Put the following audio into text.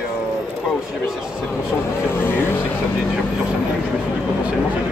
Pourquoi aussi j'avais cette conscience du fait qu'il y ait eu, c'est que ça faisait déjà plusieurs samedis où je me suis dit potentiellement ça.